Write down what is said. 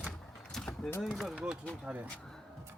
대성이가 그거 좀 잘해.